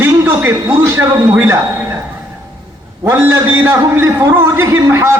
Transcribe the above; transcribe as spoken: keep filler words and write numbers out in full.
লিঙ্গকে পুরুষ এবং মহিলা, ওয়াল্লাযীনা হুম লিফুরুজিহিম।